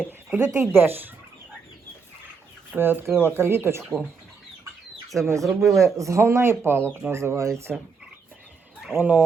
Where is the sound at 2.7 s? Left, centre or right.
Right.